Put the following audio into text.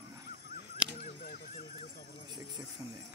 Six, six Sunday.